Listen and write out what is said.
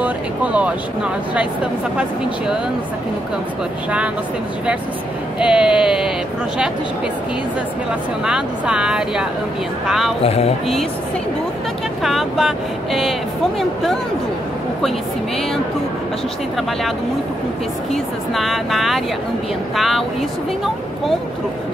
Ecológico. Nós já estamos há quase 20 anos aqui no Campus Guarujá, nós temos diversos projetos de pesquisas relacionados à área ambiental e isso, sem dúvida, que acaba fomentando o conhecimento. A gente tem trabalhado muito com pesquisas na área ambiental e isso vem ao encontro.